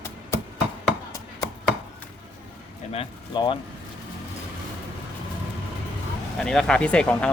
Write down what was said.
เห็นไหมร้อน อันนี้ราคาพิเศษของทาง